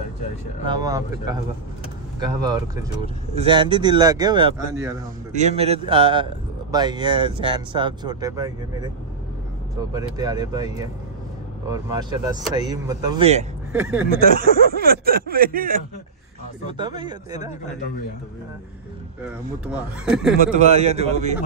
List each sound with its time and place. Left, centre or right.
0.7 s speech: centre
9.9 s speech: centre
13.7 s speech: centre
14.3 s speech: right
16.7 s speech: centre
19.2 s speech: centre
20.3 s speech: centre